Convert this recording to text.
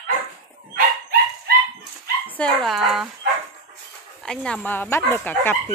Sale là anh nào mà bắt được cả cặp thì.